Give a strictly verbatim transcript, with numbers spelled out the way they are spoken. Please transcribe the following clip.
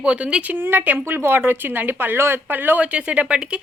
పోతుంది. చిన్న temple border వచ్చిందండి. పల్లో పల్లో వచ్చేసేటప్పటికి.